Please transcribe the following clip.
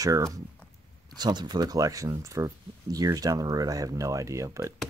Sure, something for the collection for years down the road. I have no idea, but